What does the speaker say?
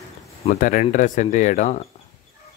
மொத்தம் 2.5 சென்ட் இடம்.